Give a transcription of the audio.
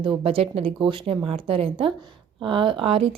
ಬಜೆಟ್ನಲ್ಲಿ ಘೋಷಣೆ ಮಾಡ್ತಾರೆ ಅಂತ. ಆ ರೀತಿ.